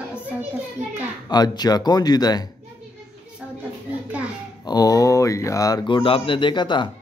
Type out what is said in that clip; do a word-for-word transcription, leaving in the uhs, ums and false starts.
South Africa. अच्छा, कौन जीता है? South Africa. ओ यार गुड, आपने देखा था?